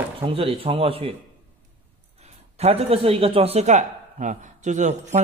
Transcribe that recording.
从这里穿过去。它这个是一个装饰盖啊，就是放。